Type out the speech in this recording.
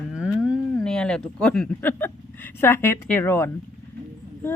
เนี่ยแหละทุกคน สาเหตุที่ร้อน